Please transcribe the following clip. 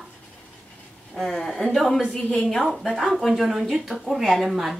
እንደውም እዚህ ይሄኛው በጣም ቆንጆ ነው እንጂ ጥቁር ያለም አለ።